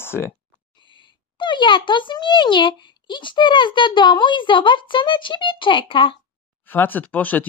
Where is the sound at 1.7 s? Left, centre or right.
Left.